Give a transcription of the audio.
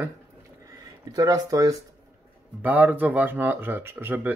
I teraz to jest bardzo ważna rzecz, żeby